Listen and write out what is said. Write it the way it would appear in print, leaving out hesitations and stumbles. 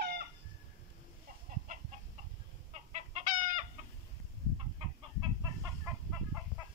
(no speech)